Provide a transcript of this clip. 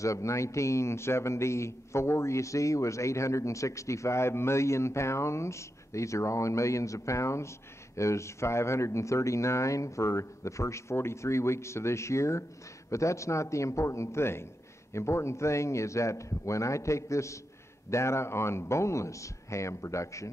Of 1974, you see, was 865 million pounds. These are all in millions of pounds. It was 539 for the first 43 weeks of this year. But that's not the important thing. The important thing is that when I take this data on boneless ham production,